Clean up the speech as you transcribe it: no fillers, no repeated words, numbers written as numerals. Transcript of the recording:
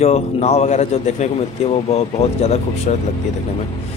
जो नाव वगैरह जो देखने को मिलती है वो बहुत बहुत ज़्यादा खूबसूरत लगती है देखने में।